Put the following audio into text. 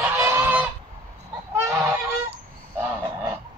(no speech)